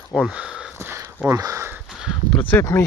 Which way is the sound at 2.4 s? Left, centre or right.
Left.